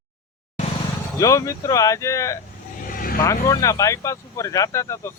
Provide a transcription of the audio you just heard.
જો મિત્રો, આજે માંગરોળના બાયપાસ ઉપર જતા હતા તો.